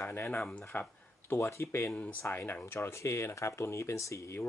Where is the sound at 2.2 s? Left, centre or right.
Left.